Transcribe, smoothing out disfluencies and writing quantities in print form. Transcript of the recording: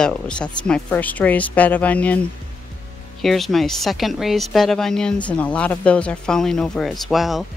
Those. That's my first raised bed of onion. Here's my second raised bed of onions, and a lot of those are falling over as well.